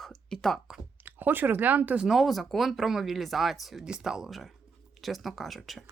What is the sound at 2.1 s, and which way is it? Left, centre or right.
Speech, centre.